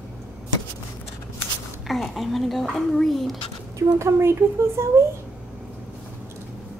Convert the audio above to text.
All right, I'm gonna go and read. Do you want to come read with me, Zoe?